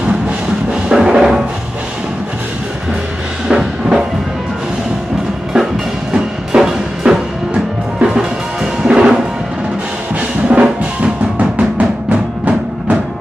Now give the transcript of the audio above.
(no speech)